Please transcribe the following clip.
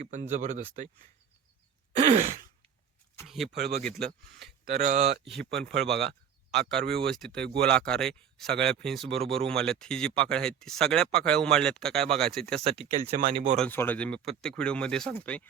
पण जबरदस्त आहे. हे फळ बघितलं तर ही पण फळ बघा, आकार व्यवस्थित आहे, गोल आकार आहे, सगळ्या फेन्स बरोबर उमारल्यात. ही जी पाकळ्या आहेत ती सगळ्या पाकळ्या उमारल्यात का काय बघायचं, त्यासाठी कॅल्शियम आणि बोरॉन सोडायचं. मी प्रत्येक व्हिडिओमध्ये सांगतोय.